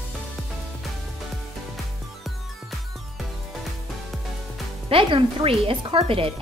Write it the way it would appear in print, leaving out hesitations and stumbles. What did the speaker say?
Bedroom 3 is carpeted